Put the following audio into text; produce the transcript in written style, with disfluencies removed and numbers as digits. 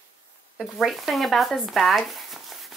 The great thing about this bag